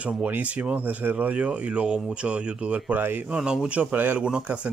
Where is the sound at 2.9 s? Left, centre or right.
Right.